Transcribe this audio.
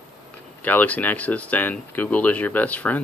Galaxy Nexus, then Google is your best friend.